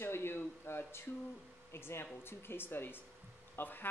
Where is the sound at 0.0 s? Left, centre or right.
Left.